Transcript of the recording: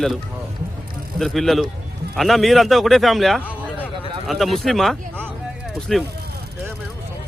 ఇద్దరు పిల్లలు. అన్న, మీరంతా ఒకటే ఫ్యామిలీయా? అంత ముస్లిమా? ముస్లిం.